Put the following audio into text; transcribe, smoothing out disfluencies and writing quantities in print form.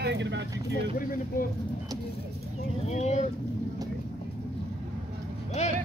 Thinking about you, kid. Put him in the book.